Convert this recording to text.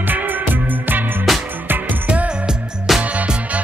(no speech)